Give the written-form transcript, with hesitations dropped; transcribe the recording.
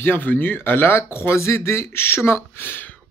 Bienvenue à la croisée des chemins.